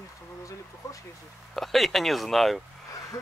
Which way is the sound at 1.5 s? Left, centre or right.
Centre.